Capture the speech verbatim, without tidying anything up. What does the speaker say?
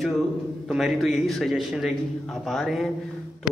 जो तो मेरी तो यही सजेशन रहेगी, आप आ रहे हैं। तो।